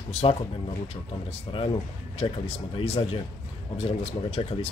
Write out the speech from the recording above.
Svakodnevno ručao u tom restoranu, čekali smo da izađe, obzirom da smo ga čekali.